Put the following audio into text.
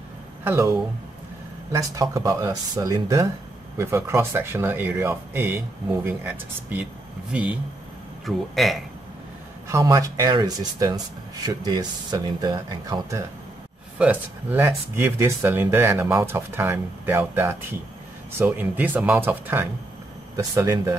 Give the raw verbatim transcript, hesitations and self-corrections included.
Hello, let's talk about a cylinder with a cross-sectional area of A moving at speed V through air. How much air resistance should this cylinder encounter? First, let's give this cylinder an amount of time delta t. So in this amount of time, the cylinder